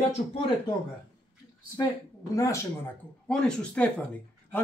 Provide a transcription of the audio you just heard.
Ja ću pored toga, sve u našem onako, oni su Stefani, ali